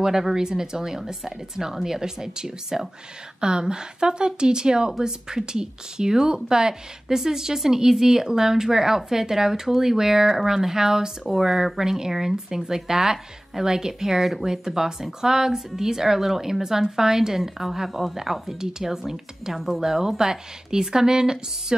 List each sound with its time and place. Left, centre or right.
0.0 s a woman's voice: centre